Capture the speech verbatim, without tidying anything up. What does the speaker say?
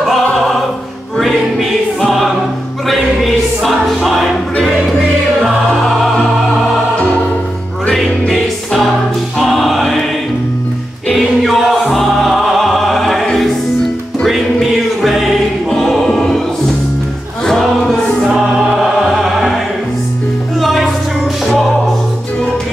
Above. Bring me fun, bring me sunshine, bring me love. Bring me sunshine in your eyes. Bring me rainbows from the skies. Life's too short to be.